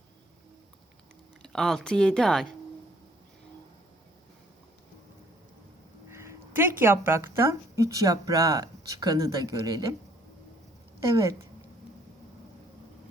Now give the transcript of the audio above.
6-7 ay. Tek yapraktan 3 yaprağa çıkanı da görelim. Evet.